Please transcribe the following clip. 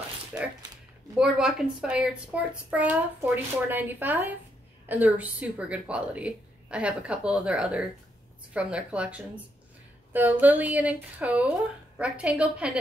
There. Boardwalk inspired sports bra, $44.95, and they're super good quality. I have a couple of their other from their collections. The Lillian & Co. Rectangle Pendant.